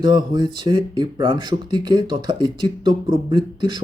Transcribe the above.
দেওয়া হয়েছে এই প্রাণশক্তিকে তথা এই চিত্ত প্রবৃত্তির।